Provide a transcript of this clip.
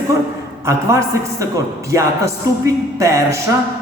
А квартсекстакорд пята ступінь, перша,